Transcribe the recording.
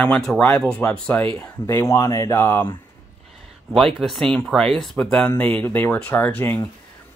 I went to Rival's website. They wanted like the same price, but then they were charging.